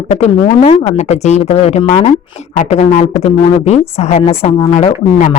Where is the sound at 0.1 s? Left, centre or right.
Left.